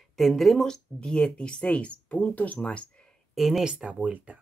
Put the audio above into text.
Tendremos 16 puntos más en esta vuelta.